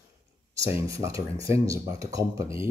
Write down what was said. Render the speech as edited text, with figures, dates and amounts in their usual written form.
Saying flattering things about the company.